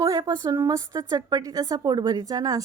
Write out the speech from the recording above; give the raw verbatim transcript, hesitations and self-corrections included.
पोह्यापासून मस्त चटपटीत असा पोटभरीचा नाश्ता.